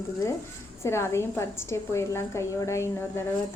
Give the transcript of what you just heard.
இருந்தது. சரி, அதையும் பறிச்சுட்டே போயிடலாம் கையோட, இன்னொரு தடவை.